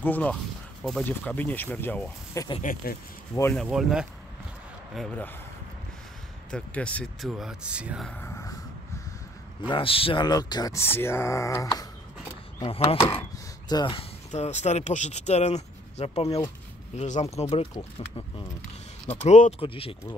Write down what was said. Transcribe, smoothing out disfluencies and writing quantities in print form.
Gówno, bo będzie w kabinie śmierdziało. Wolne, wolne. Dobra. Taka sytuacja. Nasza lokacja. Aha. To stary poszedł w teren, zapomniał, że zamknął bryku. No krótko dzisiaj, kurwa.